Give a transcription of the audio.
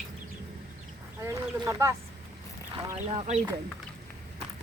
Ayaw nyo lumabas. Bahala kayo dyan.